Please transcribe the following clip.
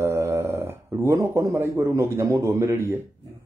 Ruo no korwo nĩ maraigua rĩu no nginya mũndũ omĩrĩrie.